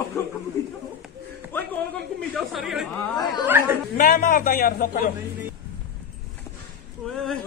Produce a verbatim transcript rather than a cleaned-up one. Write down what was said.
ओए गोल गोल घूमी जाओ सारे। मैं मारदा यार, रुक जाओ।